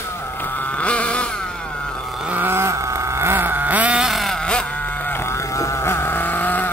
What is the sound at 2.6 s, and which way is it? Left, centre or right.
Vehicle, right.